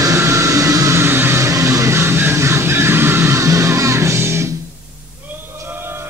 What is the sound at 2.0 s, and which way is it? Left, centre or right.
Music, right.